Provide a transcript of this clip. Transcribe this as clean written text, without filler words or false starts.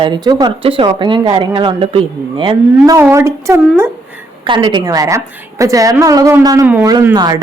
വിചാരിച്ചു കുറച്ച് ഷോപ്പിങ്ങും കാര്യങ്ങളുണ്ട്, പിന്നെ ഒന്ന് ഓടിച്ചൊന്ന് കണ്ടിട്ടിങ്ങ് വരാം. ഇപ്പൊ ചേട്ടനുള്ളത് കൊണ്ടാണ് മോള്.